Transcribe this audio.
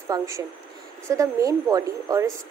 Function. So the main body or a